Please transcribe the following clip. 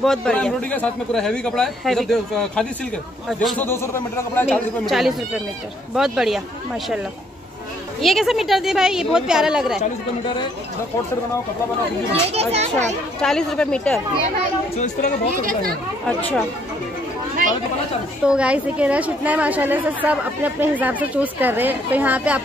बहुत बढ़िया। एम्ब्रॉयडरी के साथ में पूरा हैवी कपड़ा है, खादी सिल्क है। 150-200 रुपए मीटर कपड़ा है, 40 रुपए मीटर। 40 रुपए मीटर, बहुत बढ़िया माशाल्लाह। ये कैसे मीटर दिए भाई? ये बहुत प्यारा लग रहा है। 40 रुपए मीटर है, कोट सेट बनाओ, कपड़ा बनाओ। अच्छा, 40 रुपए मीटर। तो इस तरह का बहुत कपड़ा है। अच्छा, तो गाइस देखिए रश इतना है माशाल्लाह से, सब अपने अपने हिसाब से चूज कर रहे हैं। तो यहाँ पे।